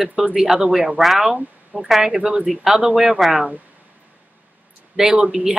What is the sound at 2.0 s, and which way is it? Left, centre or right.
Speech, centre.